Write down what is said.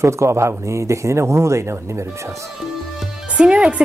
स्रोतको अभाव हुने देखिँदैन, हुनु हुँदैन भन्ने मेरो विश्वास छ। सिनियर।